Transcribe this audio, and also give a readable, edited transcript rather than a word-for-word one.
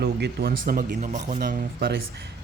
Lugit once na mag-inom ako ng pares.